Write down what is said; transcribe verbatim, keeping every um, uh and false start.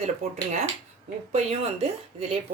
இதில் போட்டுருங்க. உப்பையும் வந்து இதிலே.